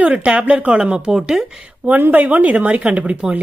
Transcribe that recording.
ஒரு டேப்லர் காலமை போட்டு 1 by 1 இதை மாதிரி கண்டுபிடிப்போம்.